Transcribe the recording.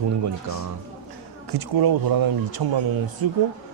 도는 거니까 그 집 꾸라고 돌아다니면 2천만 원을 쓰고.